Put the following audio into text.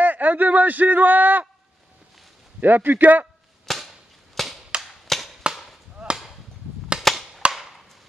Un de moins chez les Noirs. Il n'y en a plus qu'un.